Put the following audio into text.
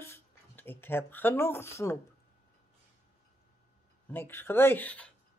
Want ik heb genoeg snoep. Niks geweest.